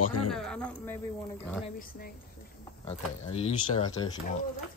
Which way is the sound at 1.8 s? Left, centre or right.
Left.